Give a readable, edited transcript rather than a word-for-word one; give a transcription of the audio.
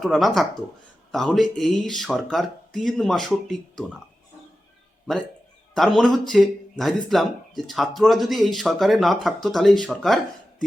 না থাকতো তাহলে এই সরকার 3 মাসও টিকতো না। মানে তার মনে হচ্ছে নাহিদ ইসলাম যে ছাত্ররা যদি এই সরকারে না থাকতো তাহলে এই সরকার